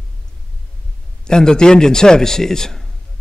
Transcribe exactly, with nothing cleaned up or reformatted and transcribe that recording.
And that the engine services.